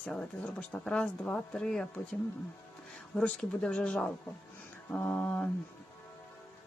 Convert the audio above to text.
Але ти зробиш так раз, два, три, а потім огірочки буде вже жалко.